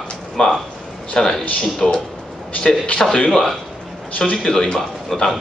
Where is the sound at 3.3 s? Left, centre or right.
Centre.